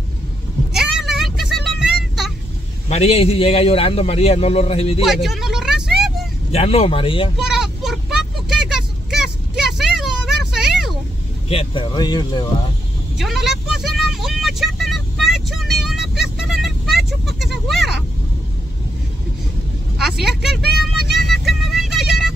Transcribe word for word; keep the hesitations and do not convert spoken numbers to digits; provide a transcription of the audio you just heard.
Él es el que se lamenta. María, y si llega llorando, María, no lo recibiría. Pues yo no lo recibo. Ya no, María. Por, por papo que, que, que ha sido haberse ido. Qué terrible, va. Yo no le puse una, un machete en el pecho ni una pistola en el pecho para que se fuera. Así es que el día de mañana que me venga a llorar.